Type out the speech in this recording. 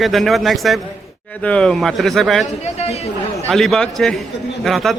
धन्यवाद नाईक साहेब. म्हात्रे साहेब आहेत, अलिबागचे राहतात.